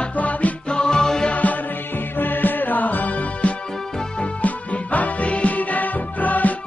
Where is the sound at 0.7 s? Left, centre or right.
Left.